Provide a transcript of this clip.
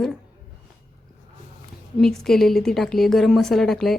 Mix केलेली ती टाकली आहे. गरम मसाला टाकला आहे.